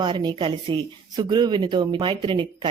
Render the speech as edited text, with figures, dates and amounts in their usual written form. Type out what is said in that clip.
వారిని కలిసి సుగ్రీవునితో మైత్రిని.